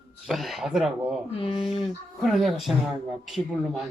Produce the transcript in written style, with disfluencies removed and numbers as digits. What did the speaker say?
그 사람 가더라고. 그래 내가 생각하니까 키블루만.